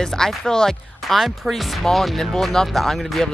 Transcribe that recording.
I feel like I'm pretty small and nimble enough that I'm going to be able